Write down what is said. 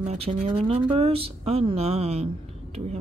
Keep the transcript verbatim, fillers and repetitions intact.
Match any other numbers? A nine. Do we have